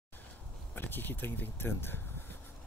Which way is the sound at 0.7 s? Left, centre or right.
Left.